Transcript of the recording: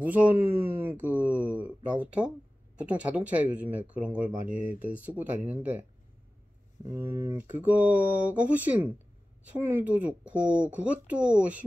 무선 그 라우터? 보통 자동차에 요즘에 그런 걸 많이들 쓰고 다니는데, 그거가 훨씬 성능도 좋고 그것도.